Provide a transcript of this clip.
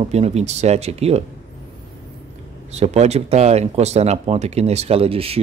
No pino 27 aqui, ó. Você pode estar encostando a ponta aqui na escala de